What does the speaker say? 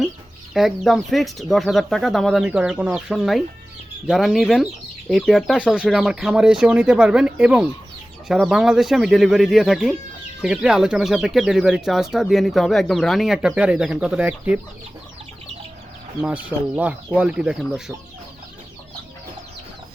একদম ফিক্সড 10,000 টাকা, দামাদামি করার কোনো অপশন নাই। যারা নেবেন এই পেয়ারটা সরাসরি আমার খামারে এসেও নিতে পারবেন এবং সারা বাংলাদেশে আমি ডেলিভারি দিয়ে থাকি। সেক্ষেত্রে আলোচনা সাপেক্ষে ডেলিভারি চার্জটা দিয়ে নিতে হবে। একদম রানিং একটা পেয়ার, এই দেখেন কতটা অ্যাক্টিভ, মাশাআল্লাহ, কোয়ালিটি দেখেন দর্শক।